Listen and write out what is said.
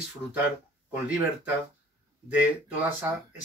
Disfrutar con libertad de toda esa.